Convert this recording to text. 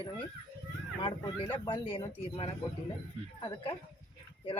ಮಾಡಿಕೊಡ್ಲಿಲ್ಲ, ಬಂದು ಏನೂ ತೀರ್ಮಾನ ಕೊಟ್ಟಿಲ್ಲ. ಅದಕ್ಕೆ ಎಲ್ಲ.